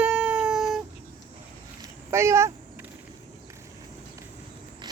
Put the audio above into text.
빨리 와.